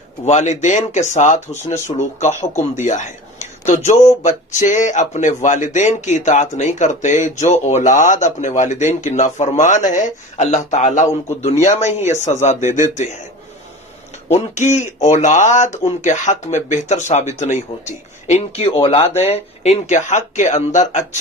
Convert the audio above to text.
वालिदैन के साथ हुस्न सुलूक का हुक्म दिया है। तो जो बच्चे अपने वालिदैन की इताअत नहीं करते, जो औलाद अपने वालिदैन की नाफरमान है, अल्लाह ताला उनको दुनिया में ही ये सजा दे देते हैं। उनकी औलाद उनके हक में बेहतर साबित नहीं होती। इनकी औलादें इनके हक के अंदर अच्छी।